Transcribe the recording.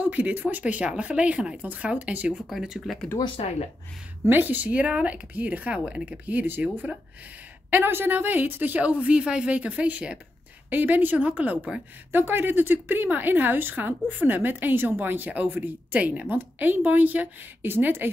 Koop je dit voor een speciale gelegenheid. Want goud en zilver kan je natuurlijk lekker doorstijlen met je sieraden. Ik heb hier de gouden en ik heb hier de zilveren. En als jij nou weet dat je over 4, 5 weken een feestje hebt en je bent niet zo'n hakkenloper, dan kan je dit natuurlijk prima in huis gaan oefenen met één zo'n bandje over die tenen. Want één bandje is net even